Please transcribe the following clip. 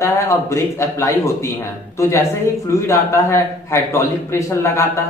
है और breaks apply होती हैं। तो जैसे ही फ्लूइड आता है, हाइड्रोलिक प्रेशर लगाता।